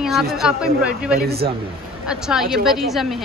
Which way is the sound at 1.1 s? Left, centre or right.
Right.